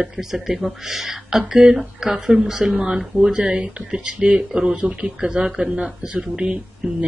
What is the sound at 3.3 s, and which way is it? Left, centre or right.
Speech, right.